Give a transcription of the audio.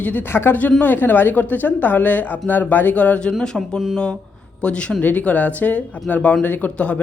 যদি থাকার জন্য এখানে বাড়ি করতে চান তাহলে আপনার বাড়ি করার জন্য সম্পূর্ণ পজিশন রেডি করা আছে, আপনার বাউন্ডারি করতে হবে।